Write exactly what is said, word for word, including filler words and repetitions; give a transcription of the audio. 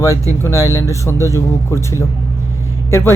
সবাই তিনকোনা আইল্যান্ডের সৌন্দর্য উপভোগ করছিল। এরপর।